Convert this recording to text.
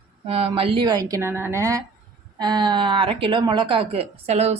மல்லி வாங்கிக்கினேன் நான். 1/2 கிலோ மிளகாக்கு செலவு.